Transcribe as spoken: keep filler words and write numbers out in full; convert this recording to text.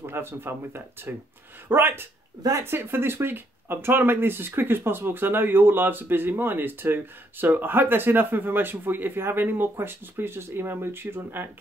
We'll have some fun with that too. Right, that's it for this week. I'm trying to make this as quick as possible because I know your lives are busy, mine is too. So I hope that's enough information for you. If you have any more questions, please just email me, children at.